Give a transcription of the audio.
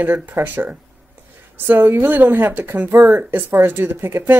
Pressure. So you really don't have to convert as far as do the picket fence.